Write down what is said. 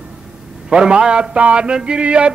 فرمایا، تا نگرید۔